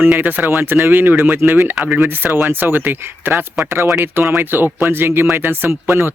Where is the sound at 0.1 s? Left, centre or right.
Right.